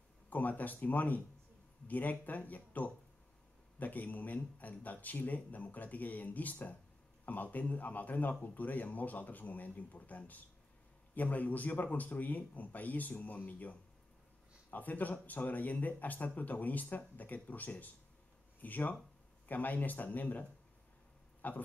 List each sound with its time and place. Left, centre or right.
0.3 s speech: left